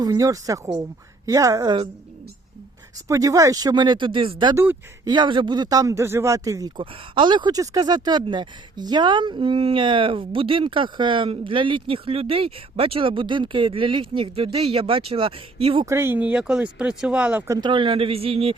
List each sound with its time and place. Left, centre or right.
0.0 s speech: centre
3.1 s speech: centre
17.6 s speech: centre